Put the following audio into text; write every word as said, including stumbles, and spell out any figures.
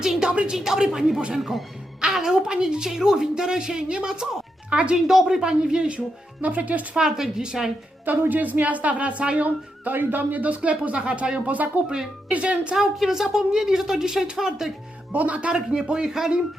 Dzień dobry, dzień dobry, pani Bożenko. Ale u pani dzisiaj ruch w interesie, nie ma co. A dzień dobry, pani Wiesiu. No przecież czwartek dzisiaj. To ludzie z miasta wracają, to i do mnie do sklepu zahaczają po zakupy. I żem całkiem zapomnieli, że to dzisiaj czwartek, bo na targ nie pojechali.